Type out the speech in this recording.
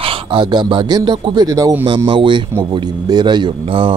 Agamba agenda kubeererawo maama we mu buli mbeera yonna.